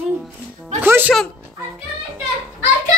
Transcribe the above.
Koşun. Arkadaşlar.